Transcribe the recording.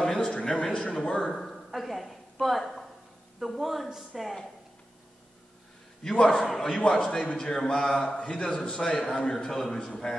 Ministering. They're ministering the word. Okay, but the ones that You watch David Jeremiah. He doesn't say, "I'm your television pastor."